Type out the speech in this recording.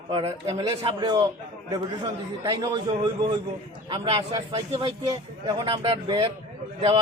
আর MLA সাহেবরেও deputation দিছি, তাইনও কইছে হইব হইব। আমরা আশ্বাস পাইতে পাইতে এখন আমরা বের দেওয়া।